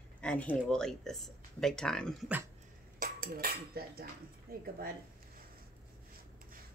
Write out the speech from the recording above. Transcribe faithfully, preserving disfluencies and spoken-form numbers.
And he will eat this big time. He will eat that down. There you go, bud.